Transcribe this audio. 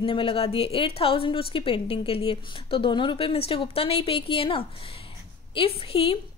में लगा दिए, 8,000 उसकी पेंटिंग के लिए, तो दोनों रुपए मिस्टर गुप्ता ने ही पे किए ना। If he